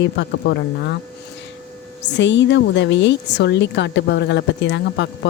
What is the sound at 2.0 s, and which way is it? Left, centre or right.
A woman's voice, left.